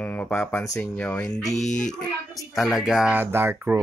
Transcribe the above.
Mapapansin nyo, hindi talaga dark room.